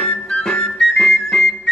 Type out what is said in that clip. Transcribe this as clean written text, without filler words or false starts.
(no speech)